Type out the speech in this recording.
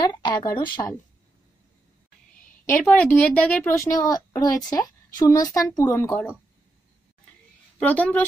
2011 সাল। এরপরে দুইয়ের দাগের প্রশ্নে রয়েছে শূন্যস্থান পূরণ করো। প্রথম প্রশ্ন।